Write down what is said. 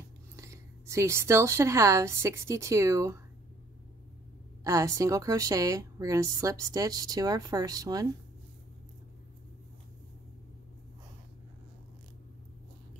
So you still should have 62 single crochet. We're going to slip stitch to our first one.